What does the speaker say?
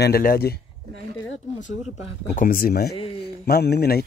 Naendeleaje? Naendelea tu mzuri baba. Uko mzima eh? Eh. Mama, mimi naitwa